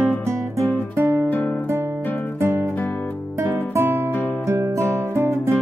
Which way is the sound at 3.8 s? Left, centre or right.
Right.